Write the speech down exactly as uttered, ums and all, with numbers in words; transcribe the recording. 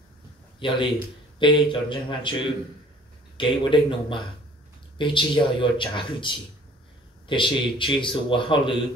要哩被叫人们去给我的奴嘛，被只要有扎回去，这是追溯我好路。